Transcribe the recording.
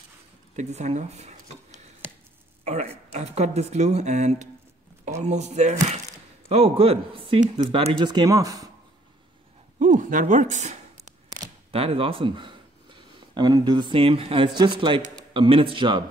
Take this hang off. All right, I've cut this glue and almost there. Oh, good. See, this battery just came off. Ooh, that works. That is awesome. I'm going to do the same, and it's just like a minute's job.